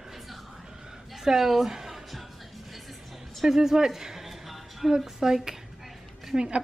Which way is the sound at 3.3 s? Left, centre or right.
Centre.